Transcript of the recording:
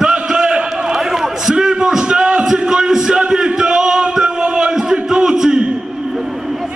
Dakle, svi Bošnjaci koji sjedite ovdje u ovoj instituciji,